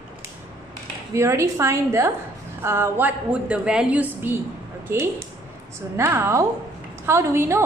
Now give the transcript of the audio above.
We already find the what would the values be. Okay, so now how do we know?